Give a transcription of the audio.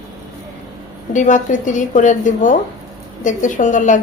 ডিম আকৃতিরই করে দিব, দেখতে সুন্দর লাগবে।